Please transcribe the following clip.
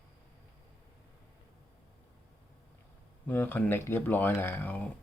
เมื่อ Connect เรียบร้อยแล้ว